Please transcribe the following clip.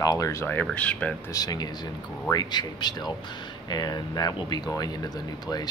I ever spent. This thing is in great shape still, and that will be going into the new place.